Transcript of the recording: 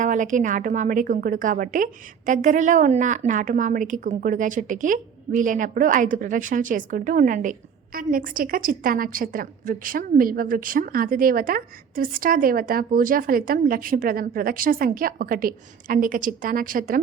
వాళ్ళకి నాటు మామిడి కుంకుడు కాబట్టి దగ్గరలో ఉన్న నాటు మామిడికి కుంకుడుగా చెట్టుకి వీలైనప్పుడు 5 ప్రదక్షిణలు చేసుకుంటూ ఉండండి. అండ్ నెక్స్ట్ ఇక చిత్తా నక్షత్రం. వృక్షం బిల్వ వృక్షం, ఆదిదేవత త్విష్టాదేవత, పూజా ఫలితం లక్ష్మీప్రదం, ప్రదక్షిణ సంఖ్య 1. అండ్ ఇక చిత్తా నక్షత్రం.